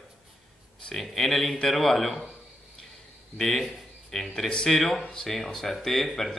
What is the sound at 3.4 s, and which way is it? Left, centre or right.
A man's voice, centre.